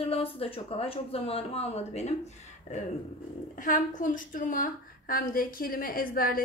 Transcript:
Hazırlaması da çok kolay. Çok zamanımı almadı benim. Hem konuşturma hem de kelime ezberle.